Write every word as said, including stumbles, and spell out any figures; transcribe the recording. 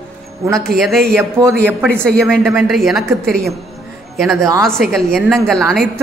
உனக்கு எதை எப்போது எப்படி செய்ய வேண்டும் என்று எனக்கு தெரியும். எனது ஆசைகள், எண்ணங்கள் அனைத்தும்.